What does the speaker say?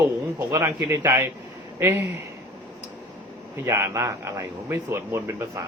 สูง ผมก็นั่งคิดในใจ เอ๊ะ พญานาคอะไรผมไม่สวดมนต์เป็นภาษา